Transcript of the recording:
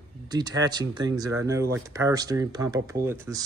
Detaching things that I know, like the power steering pump, I'll pull it to the